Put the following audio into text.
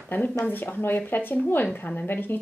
Damit man sich auch neue Plättchen holen kann. Denn wenn ich nicht